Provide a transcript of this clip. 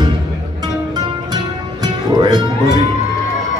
Wembley.